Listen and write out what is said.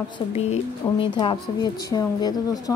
आप सभी, उम्मीद है आप सभी अच्छे होंगे। तो दोस्तों,